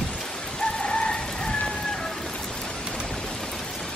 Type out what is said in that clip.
(no speech)